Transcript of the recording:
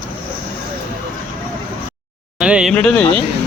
అదే ఏం రేట్ ఉంది ఇది?